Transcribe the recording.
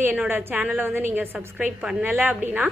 என்னோட சேனலை வந்து நீங்கள் சப்ஸ்கிரைப் பண்ணலை அப்படின்னா